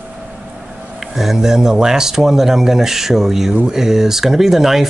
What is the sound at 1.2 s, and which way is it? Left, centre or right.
Speech, centre.